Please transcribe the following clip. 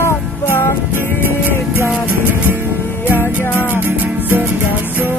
Bangkit lagi hanya.